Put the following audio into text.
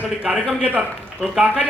कार्यक्रम घेतात. तो काकाच्या.